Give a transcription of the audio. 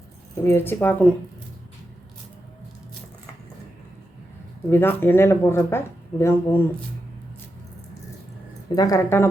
இப்படி வச்சு பார்க்கணும். இப்படி தான் எண்ணெயில் போடுறப்ப இப்படி தான் போடணும். இதுதான் கரெக்டான.